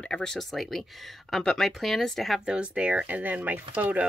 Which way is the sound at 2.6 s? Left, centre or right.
Right.